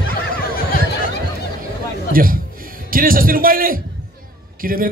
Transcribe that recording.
Ya. ¿Quieres hacer un baile? ¿Quieres ver?